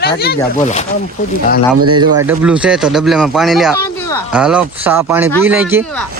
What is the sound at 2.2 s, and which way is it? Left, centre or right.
Speech, centre.